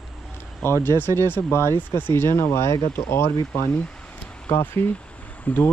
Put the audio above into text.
और जैसे जैसे बारिश का सीज़न अब आएगा तो और भी पानी काफ़ी दूर।